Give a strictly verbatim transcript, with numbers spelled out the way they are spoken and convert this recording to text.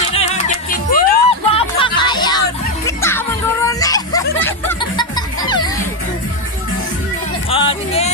Baba kayo! Kita man guro na. Oh, sige.